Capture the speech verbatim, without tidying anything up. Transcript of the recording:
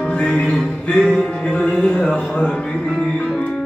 ليه ليه يا حبيبي.